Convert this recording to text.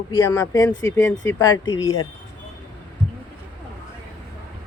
રૂપિયામાં fancy fancy party wear.